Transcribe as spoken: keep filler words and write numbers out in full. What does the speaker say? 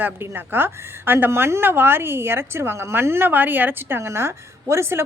அப்படின்னாக்கா அந்த மண்ணை வாரி இறைச்சிருவாங்க. மண்ணை வாரி இறைச்சிட்டாங்கன்னா ஒரு சில.